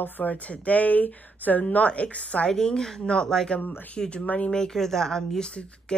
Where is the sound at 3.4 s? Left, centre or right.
Left.